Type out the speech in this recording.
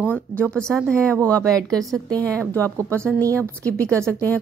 जो पसंद है वो आप ऐड कर सकते हैं, जो आपको पसंद नहीं है आप स्किप भी कर सकते हैं।